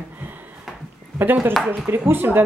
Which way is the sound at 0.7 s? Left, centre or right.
Centre.